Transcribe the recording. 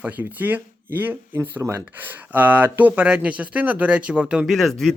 Фахівці і інструмент. То передня частина, до речі, в автомобіля з